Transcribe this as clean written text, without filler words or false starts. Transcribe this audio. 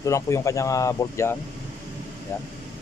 Ito lang po yung kanyang bolt dyan. Yan.